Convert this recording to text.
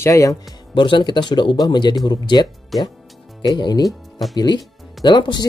Yang barusan kita sudah ubah menjadi huruf Z ya. Oke, yang ini kita pilih. Dalam posisi